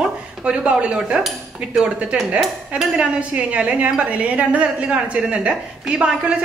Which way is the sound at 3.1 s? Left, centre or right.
Right.